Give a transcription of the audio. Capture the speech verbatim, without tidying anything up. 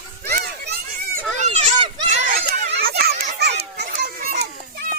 Hasan, Hasan, Hasan, Hasan.